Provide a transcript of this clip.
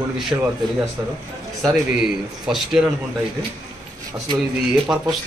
కొన్ని విషయాలు వారు తెలియజేస్తారు. సార్, ఇది ఫస్ట్ ఇయర్ అనుకుంటా. ఇది అసలు ఇది ఏ పర్పస్?